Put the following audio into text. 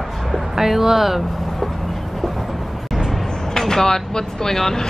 I love. Oh God, what's going on?